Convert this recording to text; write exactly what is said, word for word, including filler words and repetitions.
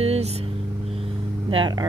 That are